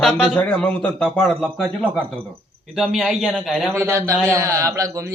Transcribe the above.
હમણાં હું તને તપાડ લપકા કેટલો કરતો હતો. એ તો અમે આવી ગયા ને ઘરે હમણાં તમે આપણા ગામની.